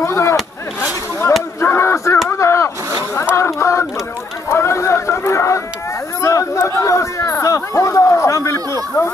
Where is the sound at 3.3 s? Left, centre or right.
Left.